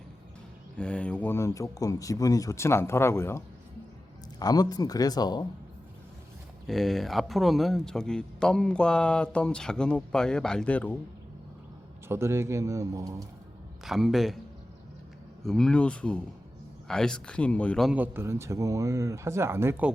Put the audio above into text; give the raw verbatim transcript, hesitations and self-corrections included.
예, 요거는 조금 기분이 좋진 않더라고요. 아무튼 그래서 예, 앞으로는 저기 떰과 떰 작은 오빠의 말대로 저들에게는 뭐 담배, 음료수, 아이스크림 뭐 이런 것들은 제공을 하지 않을 거고.